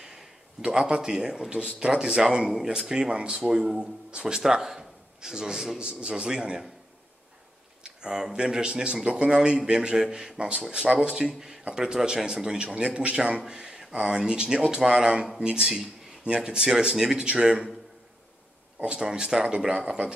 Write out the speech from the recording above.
Do apatie, do straty záujmu ja skrývam svoj strach zo zlyhania. A viem, že nie som dokonalý, viem, že mám svoje slabosti a preto radšej ani sa do ničoho nepúšťam, a nič neotváram, nejaké ciele si nevytyčujem, ostáva mi stará dobrá apatia.